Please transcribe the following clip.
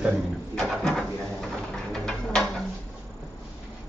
Término.